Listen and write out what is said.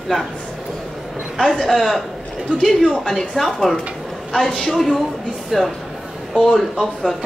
Plants. As to give you an example, I show you this hall of